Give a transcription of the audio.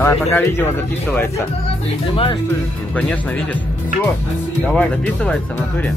Давай, пока видео записывается. Ты снимаешь, что ли? Ну, конечно, видишь. Все, давай. Записывается в натуре.